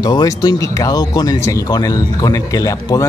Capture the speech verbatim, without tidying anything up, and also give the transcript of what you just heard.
Todo esto indicado con el, con el, con el que le apodan.